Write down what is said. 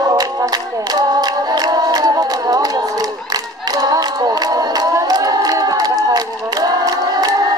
わりまして、福本直義、背番号39番が入ります。